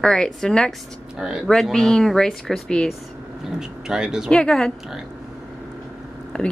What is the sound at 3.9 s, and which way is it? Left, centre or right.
Speech, centre.